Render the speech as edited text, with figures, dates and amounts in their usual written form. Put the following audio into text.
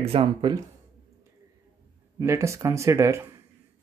Example, let us consider.